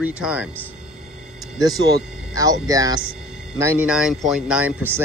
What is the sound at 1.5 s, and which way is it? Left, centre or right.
Speech, centre.